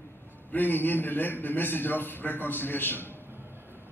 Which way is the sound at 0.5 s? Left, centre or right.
Left.